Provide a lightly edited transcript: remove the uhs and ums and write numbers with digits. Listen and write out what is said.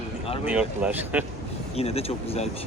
New Yorklular. Yine de çok güzel bir şey.